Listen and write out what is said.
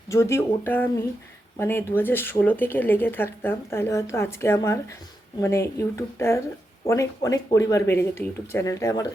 যদি ওটা আমি মানে 2016 থেকে লেগে থাকতাম, তাহলে হয়তো আজকে আমার মানে ইউটিউবটার অনেক অনেক পরিবার বেড়ে যেত, ইউটিউব চ্যানেলটা আমার।